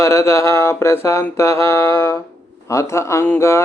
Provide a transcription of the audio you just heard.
వరదః ప్రశాంతః. అథ.